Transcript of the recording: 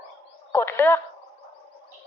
กดเลือก